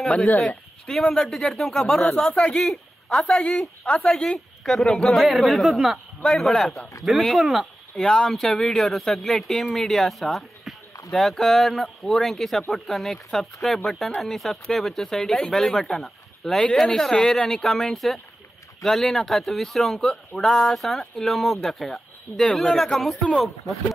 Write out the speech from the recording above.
बंद झालं. स्टीवन दड्डू जर तुमका भरोसा असागी असागी असागी बिलकुल ना, बिलकुल ना. या आमच्या व्हिडिओ सगळे टीम मीडिया असा दयाकरून पुऱ्यांकी सपोर्ट करणे, एक सबस्क्राईब बटन आणि सबस्क्राईबच्या साईड बेल बटन, लाईक आणि शेअर आणि कमेंट्स गली नका विसरूंक उडासान इलो मोग दाखया. देव नाका मुस्त मोग.